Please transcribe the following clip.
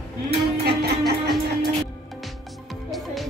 This is